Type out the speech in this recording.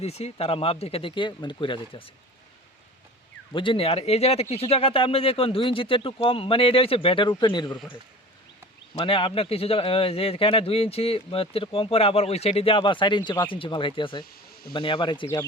দিছি, তারা মাপ দেখে দেখে মানে কইরা যাইতেছে, বুঝছেন? আর এই জায়গাতে কিছু জায়গাতে আপনি যে কোন 2 ইঞ্চিতে একটু কম, মানে এটা হচ্ছে ব্যাটের উপরে নির্ভর করে। মানে আপনার কিছু জায়গা যেখানে 2 ইঞ্চি একটু কম পরে আবার ওই সাইডে দিয়ে আবার 4 ইঞ্চি 5 ইঞ্চি মাল খাইতে আছে, মানে আবার হচ্ছে গিয়ে।